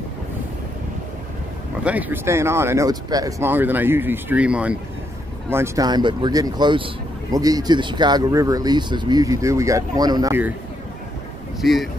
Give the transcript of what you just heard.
Well, thanks for staying on. I know it's longer than I usually stream on lunchtime, but we're getting close. We'll get you to the Chicago River at least, as we usually do. We got 109 here. See,